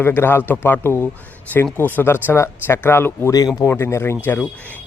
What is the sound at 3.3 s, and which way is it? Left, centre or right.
Speech, left.